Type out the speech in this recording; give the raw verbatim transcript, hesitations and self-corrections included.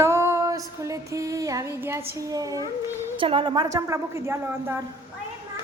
તો સ્કૂલેથી આવી ગયા છીએ. ચલો હાલો, મારા ચંપલા મૂકી દે, હાલો અંદર.